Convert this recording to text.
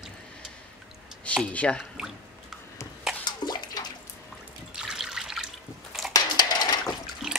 洗一下。